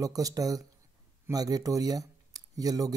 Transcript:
Locusta migratoria, yellow.